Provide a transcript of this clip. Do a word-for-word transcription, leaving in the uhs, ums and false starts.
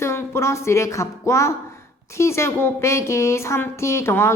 플러스 일의 값과 t제곱 빼기 삼 티 더하기.